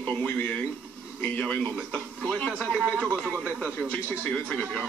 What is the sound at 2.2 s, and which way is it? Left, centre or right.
Speech, centre.